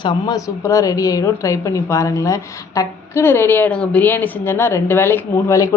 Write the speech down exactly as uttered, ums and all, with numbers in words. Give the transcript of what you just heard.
செம்ம சூப்பராக ரெடி ஆகிடும். ட்ரை பண்ணி பாருங்களேன். டக்குன்னு ரெடி ஆகிடுங்க. பிரியாணி செஞ்சேன்னா ரெண்டு வேளைக்கு மூணு வேளைக்கு.